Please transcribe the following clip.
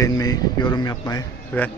Beğenmeyi, yorum yapmayı ve